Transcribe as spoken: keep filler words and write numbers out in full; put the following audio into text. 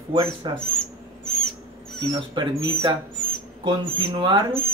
Fuerzas y nos permita continuar.